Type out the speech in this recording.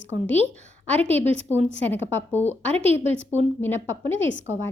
వేసుకోండి. అర table spoon శనగపప్పు, అర టేబుల్ స్పూన్ మినప్పప్పును వేసుకోవాలి.